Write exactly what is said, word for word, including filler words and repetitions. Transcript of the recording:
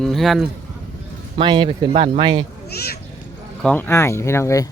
เฮือน ไม่ไปขึ้นบ้านไม่ ของอ้ายพี่น้องเอ้ย.